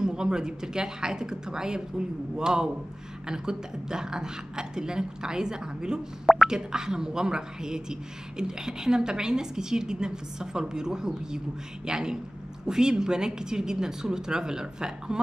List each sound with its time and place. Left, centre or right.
0.0 s speech: centre